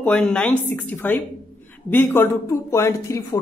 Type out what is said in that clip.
0.965, B equal to 2.34।